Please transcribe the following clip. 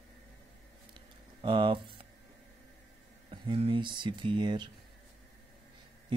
Of hemisphere.